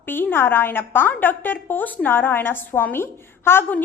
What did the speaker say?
P Narayanappa, doctor post Narayanaswamy ಹಾಗೂ.